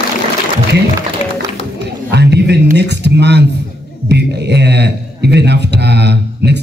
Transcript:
Okay? And even next month, even after next.